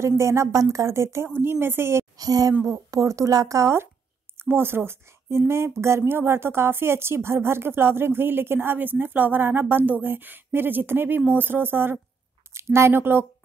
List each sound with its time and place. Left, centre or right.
0.0 s speech: right
2.1 s a woman's voice: right